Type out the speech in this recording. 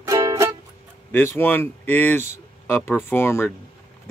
This one is a performer.